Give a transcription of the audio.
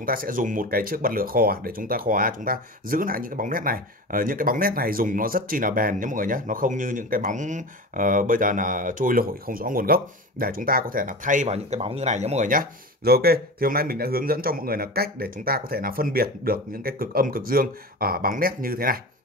Chúng ta sẽ dùng một cái chiếc bật lửa khò để chúng ta khò, chúng ta giữ lại những cái bóng nét này. Những cái bóng nét này dùng nó rất chi là bền nhé mọi người nhé, nó không như những cái bóng bây giờ là trôi nổi không rõ nguồn gốc, để chúng ta có thể là thay vào những cái bóng như này nhé mọi người nhé. Rồi ok, thì hôm nay mình đã hướng dẫn cho mọi người là cách để chúng ta có thể là phân biệt được những cái cực âm cực dương ở bóng nét như thế này.